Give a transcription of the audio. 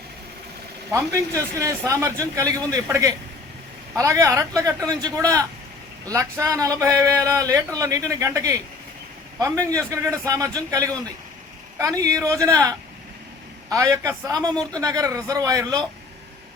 Pumping చేసుకునే సామర్థ్యం కలిగి ఉంది ఇప్పటికే. అలాగే అరట్లకట్ట నుంచి కూడా 1,40,000 లీటర్ల నీటిని గంటకి పంపింగ్ చేసుకునేటువంటి సామర్థ్యం కలిగి ఉంది. కానీ ఈ రోజున ఆ యొక్క సాంబమూర్తి నగర్ రిజర్వాయర్లో